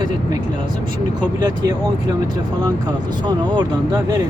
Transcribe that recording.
Etmek lazım. Şimdi Kobilati'ye 10 kilometre falan kaldı. Sonra oradan da verelim.